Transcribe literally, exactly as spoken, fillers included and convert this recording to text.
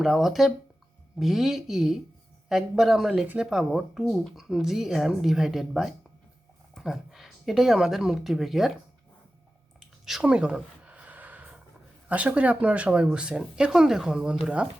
অতএব ভিই একবার আমরা লিখলে পাবো two G M divided by R. এটাই আমাদের মুক্তিবেগের সমীকরণ। আশা করি আপনারা সবাই বুঝছেন। এখন দেখুন বন্ধুরা।